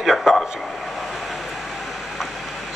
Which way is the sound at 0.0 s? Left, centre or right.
Centre.